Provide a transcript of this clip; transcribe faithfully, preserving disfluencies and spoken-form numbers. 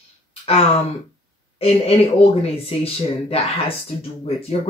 um, in any organization that has to do with, you're